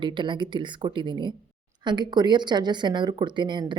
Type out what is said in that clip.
ಡೀಟೇಲಾಗಿ ತಿಳಿಸ್ಕೊಟ್ಟಿದ್ದೀನಿ. ಹಾಗೆ courier charges ಏನಾದರೂ ಕೊಡ್ತೀನಿ ಅಂದರೆ.